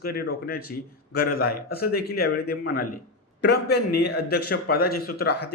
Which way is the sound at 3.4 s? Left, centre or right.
Left.